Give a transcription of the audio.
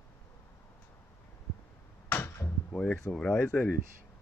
Moje chcą w rajzer iść.